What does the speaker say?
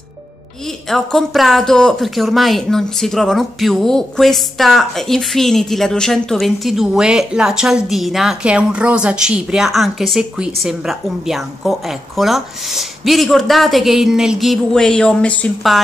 Ho comprato, perché ormai non si trovano più, questa Infinity, la 222, la cialdina, che è un rosa cipria, anche se qui sembra un bianco, eccola. Vi ricordate che nel giveaway ho messo in palio